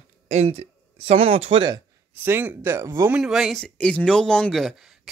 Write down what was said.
And someone on Twitter saying that Roman Reigns is no longer